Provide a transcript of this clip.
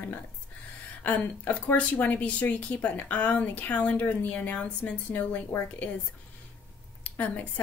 Months. Of course, you want to be sure you keep an eye on the calendar and the announcements. No late work is acceptable.